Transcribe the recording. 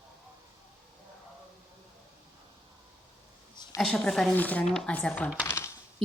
अशा प्रकारे मित्रांनो, आज आपण.